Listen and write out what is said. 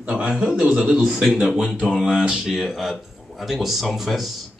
Now, I heard there was a little thing that went on last year at, I think it was Sumfest.